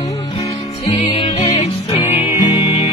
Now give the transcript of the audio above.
Till it's